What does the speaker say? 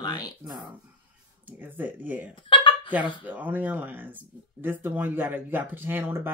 No. That's it. Yeah. Gotta only unlines. This the one you gotta put your hand on the